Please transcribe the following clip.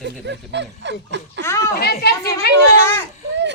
เต็ม 10 เต็ม 10 ให้หนึ่ง อ้าว คะแนนเต็ม 10 ให้หนึ่ง